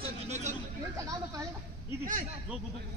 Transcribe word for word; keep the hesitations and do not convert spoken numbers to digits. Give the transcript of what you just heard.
Easy. Go, go, go.